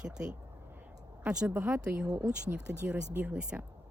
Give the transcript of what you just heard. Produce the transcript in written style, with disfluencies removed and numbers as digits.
Адже багато його учнів тоді розбіглися.